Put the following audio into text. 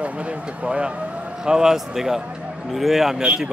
آمدیم که پایه خو است دیگه، نیروی امنیتی.